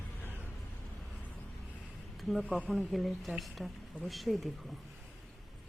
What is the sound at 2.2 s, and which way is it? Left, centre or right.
A woman's voice, centre.